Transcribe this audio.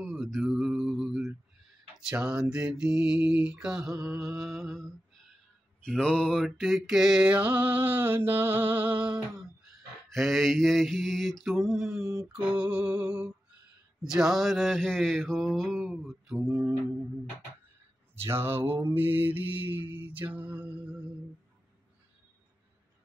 दूर चांदनी कहाँ, लौट के आना है यही तुमको, जा रहे हो तुम, जाओ मेरी जान।